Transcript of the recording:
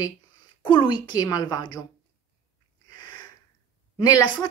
Colui che è malvagio. Nella sua